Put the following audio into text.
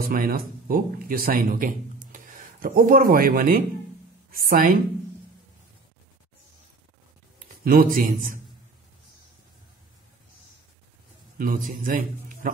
Minus हो, yo sign हो के। र ओभर भयो भने sign no change, no change है। र।